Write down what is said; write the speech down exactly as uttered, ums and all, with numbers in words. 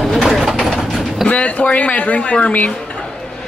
Yvette pouring my drink for me.